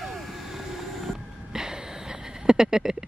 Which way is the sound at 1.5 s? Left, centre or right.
Centre.